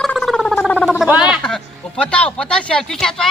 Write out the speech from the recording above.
ઉભો થા, ઉભો થા, સેલ્ફી ખેંચવા.